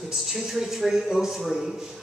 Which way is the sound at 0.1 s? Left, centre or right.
Centre.